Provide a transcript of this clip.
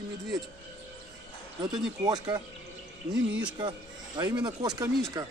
Медведь. Это не кошка, не мишка, а именно кошка-мишка.